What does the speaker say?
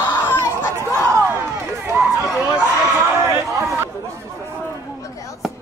Let's go!